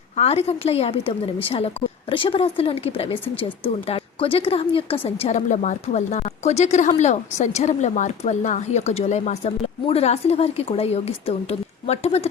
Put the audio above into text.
6:59 వృషభ రాశిలోనికి ప్రవేశం చేస్తూ ఉంటాడు. కుజగ్రహం యొక్క సంచారంలో మార్పు వలన, కుజగ్రహంలో సంచారంలో మార్పు వలన ఈ యొక్క జూలై మాసంలో మూడు రాశుల వారికి కూడా యోగిస్తూ ఉంటుంది. మొట్టమొదటి